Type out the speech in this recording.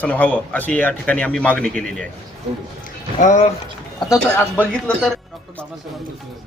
व्हावं अशी या ठिकाणी आम्ही मागणी केलेली आहे. आता तर आज बघितलं तर डॉक्टर बाबासाहेब आंबेडकर.